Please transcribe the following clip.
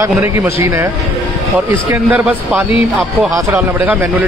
गूंदने की मशीन है और इसके अंदर बस पानी आपको हाथ से डालना पड़ेगा, मैनुअली।